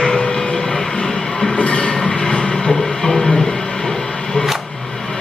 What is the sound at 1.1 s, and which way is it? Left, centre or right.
Train, left.